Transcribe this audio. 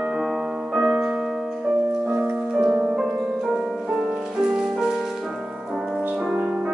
(no speech)